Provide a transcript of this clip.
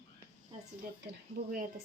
असू द्यात तर बघूया आता.